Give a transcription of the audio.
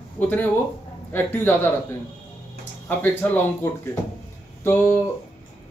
उतने वो एक्टिव ज़्यादा रहते हैं अपेक्षा लॉन्ग कोट के। तो।